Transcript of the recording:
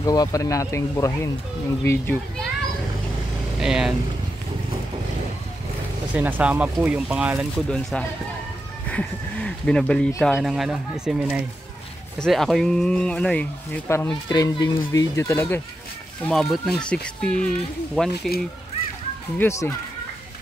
Gawa pa rin natin burahin yung video. Ayan. Kasi nasama po yung pangalan ko doon sa binabalita ng ano, SMNI. Kasi ako yung ano eh, yung parang nag-trending yung video talaga eh. Umabot ng 61K views eh.